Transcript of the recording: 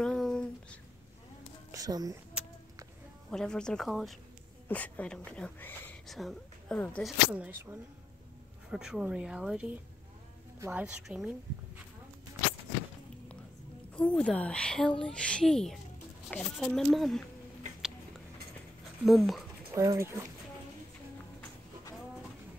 Drones, some whatever they're called. I don't know. So, oh, this is a nice one. Virtual reality, live streaming. Who the hell is she? Gotta find my mom. Mom, where are you?